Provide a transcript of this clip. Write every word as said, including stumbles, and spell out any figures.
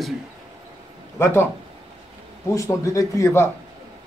Va-t'en. Pousse ton dernier cri et va.